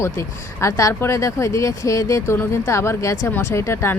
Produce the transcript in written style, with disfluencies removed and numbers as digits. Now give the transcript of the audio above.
আর তারপরে দেখো এদিকে খেয়ে দিয়ে তনু কিন্তু আবার গেছে মশারিটা টান।